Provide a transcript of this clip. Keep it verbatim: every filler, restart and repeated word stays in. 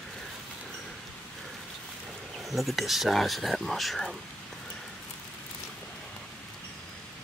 Look at the size of that mushroom.